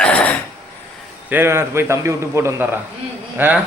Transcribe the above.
சரி வேணா போய் தம்பி விட்டு போட்டு வந்துடுறேன். ஆ.